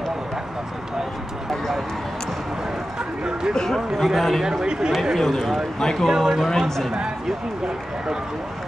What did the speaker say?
Now batting, right fielder, Michael Lorenzen.